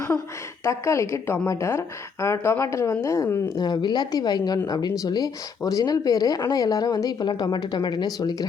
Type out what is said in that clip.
தக்காளிக்கு டொமேட்டர் வந்து வில்லாத்தி வைங்கன் அப்படின்னு சொல்லி ஒரிஜினல் பேர். ஆனால் எல்லோரும் வந்து இப்போல்லாம் டொமேட்டோ டொமேட்டோனே சொல்லிக்கிறாங்க.